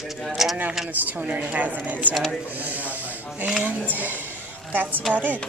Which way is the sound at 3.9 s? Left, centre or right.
Right.